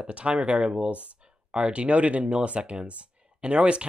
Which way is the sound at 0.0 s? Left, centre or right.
Right.